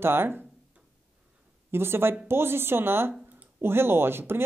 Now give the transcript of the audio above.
E você vai posicionar o relógio. Primeiro